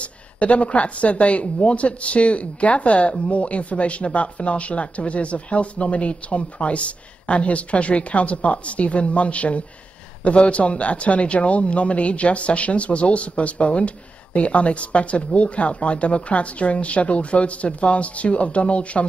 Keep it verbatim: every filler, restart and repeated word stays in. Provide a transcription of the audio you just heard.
The Democrats said they wanted to gather more information about financial activities of health nominee Tom Price and his Treasury counterpart Steven Mnuchin. The vote on Attorney General nominee Jeff Sessions was also postponed. The unexpected walkout by Democrats during scheduled votes to advance two of Donald Trump's